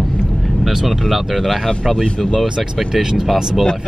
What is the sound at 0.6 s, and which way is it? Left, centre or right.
Speech, centre.